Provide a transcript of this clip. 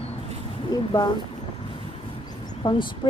Iba. Pang spray.